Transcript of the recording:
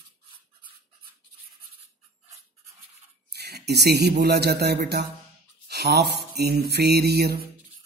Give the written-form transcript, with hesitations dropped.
इसे ही बोला जाता है बेटा हाफ इंफेरियर।